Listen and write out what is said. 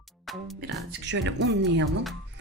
Birazcık şöyle unlayalım.